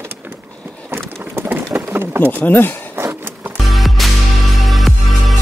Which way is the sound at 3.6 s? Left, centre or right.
Centre.